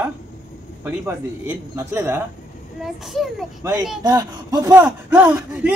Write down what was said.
పగిలిపోద్ది. ఏం నచ్చలేదా? నచ్చింది. మరి పప్పా.